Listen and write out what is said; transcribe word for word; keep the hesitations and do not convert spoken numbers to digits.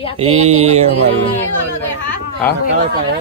Híjole. ¿Ah?